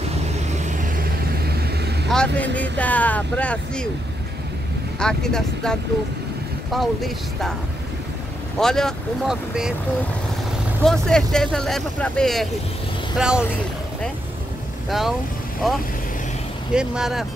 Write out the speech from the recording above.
Avenida Brasil, aqui na cidade do Paulista. Olha o movimento, com certeza leva para BR, para Olinda, né? Então, ó, que maravilha.